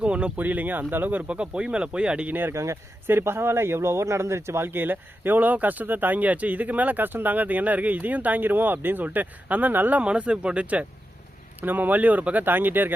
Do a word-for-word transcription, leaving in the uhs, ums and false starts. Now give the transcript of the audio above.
ஒன்றும் புரியலைங்க. அந்த அளவுக்கு ஒரு பக்கம் பொய் மேலே போய் அடிக்கினே இருக்காங்க. சரி பரவாயில்ல, எவ்வளவோ நடந்துருச்சு வாழ்க்கையில், எவ்வளவோ கஷ்டத்தை தாங்கியாச்சு, இதுக்கு மேலே கஷ்டம் தாங்கிறதுக்கு என்ன இருக்குது, இதையும் தாங்கிடுவோம் அப்படின்னு சொல்லிட்டு அந்த நல்ல மனசு பிடிச்ச நம்ம மல்லி ஒரு பக்கம் தாங்கிட்டே இருக்காங்க.